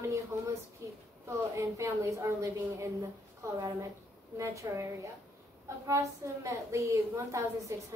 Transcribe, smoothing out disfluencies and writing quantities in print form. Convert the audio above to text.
Many homeless people and families are living in the Colorado metro area. Approximately 1,600.